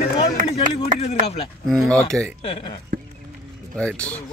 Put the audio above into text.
Phone பண்ணி சொல்லி கூட்டிட்டு வந்திருக்காப்ல. Okay, right.